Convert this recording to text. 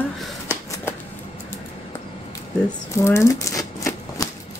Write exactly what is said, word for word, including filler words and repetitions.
This one.